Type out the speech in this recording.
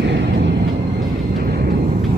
(no speech)